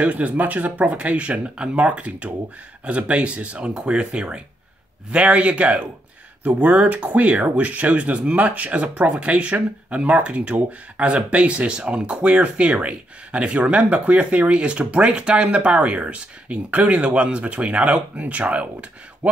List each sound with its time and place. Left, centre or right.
0.0 s speech: right